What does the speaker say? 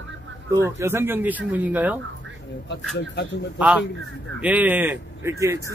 또 여성경제신문인가요? 같은 예, 예. 이렇게.